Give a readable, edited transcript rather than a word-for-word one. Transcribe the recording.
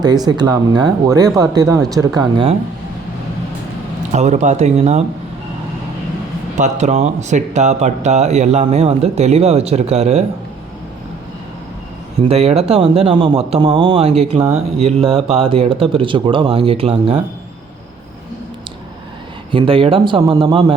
பேசிக்கலாமுங்க. ஒரே பார்ட்டி தான் வச்சுருக்காங்க. அவர் பார்த்தீங்கன்னா பத்திரம், சிட்டா, பட்டா எல்லாமே வந்து தெளிவாக வச்சுருக்காரு. இந்த இடத்த வந்து நம்ம மொத்தமாகவும் வாங்கிக்கலாம், இல்லை பாதி இடத்த பிரித்து கூட வாங்கிக்கலாங்க. இந்த இடம் சம்மந்தமாக.